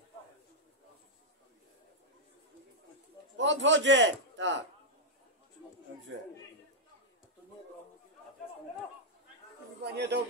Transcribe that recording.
Po obwodzie! Tak. Dobrze. Kurwa nie do.